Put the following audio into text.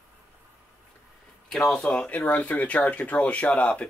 You can also, it runs through the charge controller shutoff. If